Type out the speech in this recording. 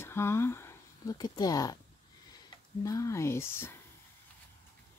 Huh? Look at that. Nice.